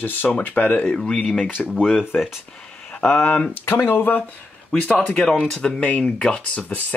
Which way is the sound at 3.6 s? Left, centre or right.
Left.